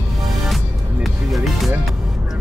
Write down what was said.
Nel figlio lì.